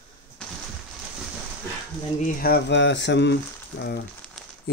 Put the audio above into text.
Then we have some.